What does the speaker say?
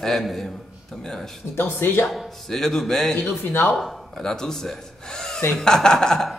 É mesmo, também acho. Então seja. Seja do bem. E no final vai dar tudo certo. Sempre.